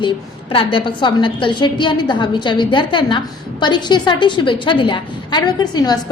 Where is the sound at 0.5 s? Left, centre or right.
Left.